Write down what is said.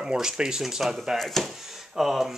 More space inside the bag.